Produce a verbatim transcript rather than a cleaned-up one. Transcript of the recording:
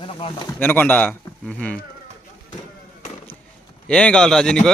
వినకొండ. మ్హూ. ఏం కావాలి రాజు నీకు?